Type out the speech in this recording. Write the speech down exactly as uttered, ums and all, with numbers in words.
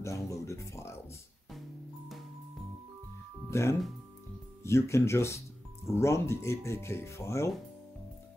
Downloaded files. Then you can just run the A P K file.